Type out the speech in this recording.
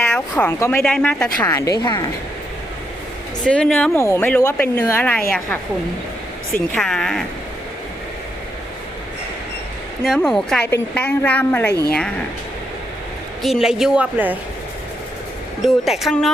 แล้วของก็ไม่ได้มาตรฐานด้วยค่ะ ซื้อเนื้อหมูไม่รู้ว่าเป็นเนื้ออะไรอะค่ะ คุณสินค้า เนื้อหมูกลายเป็นแป้งร่ำอะไรอย่างเงี้ยค่ะกินแล้วยวบเลย ดูแต่ข้างนอก